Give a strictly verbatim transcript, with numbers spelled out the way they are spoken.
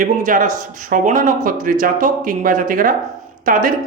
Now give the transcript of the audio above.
এবং যারা শ্রবণা নক্ষত্রের জাতক কিংবা জাতিকারা, তাদের।